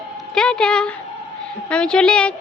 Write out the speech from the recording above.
Tata, আমি চলে যাচ্ছি।